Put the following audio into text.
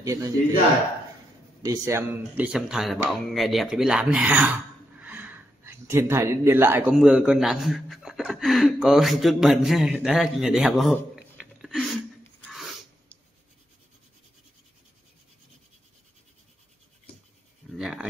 Tiết nó như thế. Đi xem thầy là bảo nghề đẹp thì biết làm nào. Thiên thầy đi lại có mưa có nắng có chút bẩn, đấy là nghề đẹp rồi. Nhà.